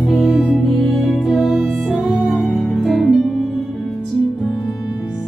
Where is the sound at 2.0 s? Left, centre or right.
Centre.